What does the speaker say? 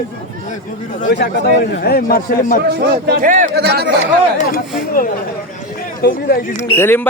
Selim.